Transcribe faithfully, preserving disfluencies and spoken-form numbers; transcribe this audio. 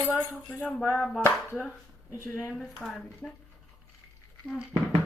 Buraları toplayacağım. Bayağı battı. İçeceğim de bitti. Hı.